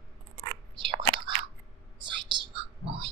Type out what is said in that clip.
見ることが最近は多い。